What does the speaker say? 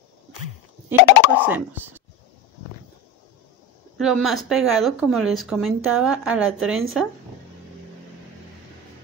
Y lo cosemos. Lo más pegado, como les comentaba, a la trenza.